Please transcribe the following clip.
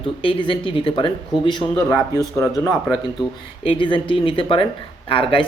এই ডিজাইনটি নিতে পারেন, খুবই সুন্দর রাফ ইউজ করার জন্য আপনারা কিন্তু এই ডিজাইনটি নিতে পারেন। আর গাইস,